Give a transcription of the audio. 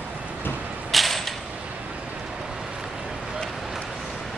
(no speech)